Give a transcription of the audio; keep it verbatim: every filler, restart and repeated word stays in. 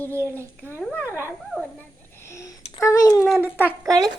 വീഡിയോയിലേക്കാണ് മാറാൻ പോകുന്നത്. അപ്പോൾ ഇന്നൊരു തക്കാളി.